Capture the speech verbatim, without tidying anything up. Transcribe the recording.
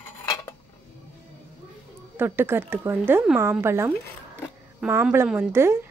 தொட்டுக்கிறதுக்கு வந்து மாம்பழம். மாம்பழம் வந்து.